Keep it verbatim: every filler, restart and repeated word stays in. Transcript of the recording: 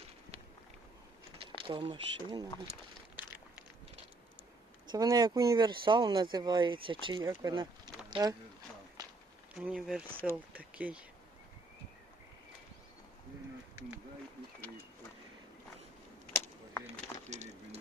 Така машина. Це вона як універсал називається, чи як вона? Так? Універсал такий. Це у нас Hyundai і тридцять. один чотири.